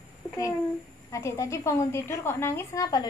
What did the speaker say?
Adik tadi bangun tidur kok nangis, ngapa lo?